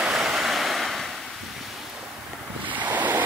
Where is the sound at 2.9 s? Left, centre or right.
Right.